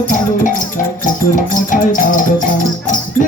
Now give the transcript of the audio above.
ঠাকুর মশাই, শ্বশুর মশাই দাও দোকান।